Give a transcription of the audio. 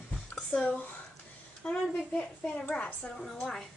So, I'm not a big fan of rats. I don't know why.